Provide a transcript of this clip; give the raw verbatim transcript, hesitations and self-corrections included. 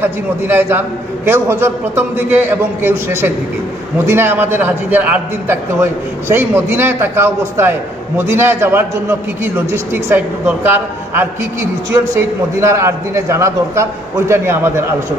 হাজি মদিনায় যান, কেউ হজর প্রথম দিকে এবং কেউ শেষের দিকে। মদিনায় আমাদের হাজিদের আট দিন থাকতে হয়। সেই মদিনায় থাকা অবস্থায় মদিনায় যাওয়ার জন্য কি কি লজিস্টিক সাইট দরকার আর কি কি রিচুয়াল সাইট মদিনার আট দিনে জানা দরকার, ওইটা নিয়ে আমাদের আলোচনা।